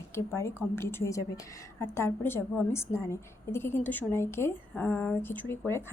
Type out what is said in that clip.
একেবারে কমপ্লিট হয়ে যাবে। আর তারপরে যাব আমি স্নানে। এদিকে কিন্তু সোনাইকে খিচুড়ি করে।